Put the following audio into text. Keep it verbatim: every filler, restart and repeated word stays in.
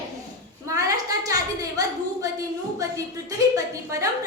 महाराष्ट्राचे अधिदैवत भूपती, नूपती, पृथ्वीपती, परम.